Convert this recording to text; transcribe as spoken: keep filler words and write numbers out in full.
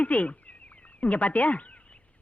இங்க பாத்தியா?